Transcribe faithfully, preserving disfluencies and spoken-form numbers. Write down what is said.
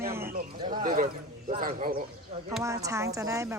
เพราะว่าช้างจะได้แบบ